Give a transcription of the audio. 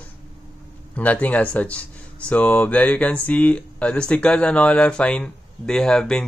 Nothing as such. So there you can see the stickers and all are fine. They have been